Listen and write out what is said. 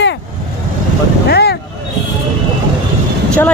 हैं? चलो।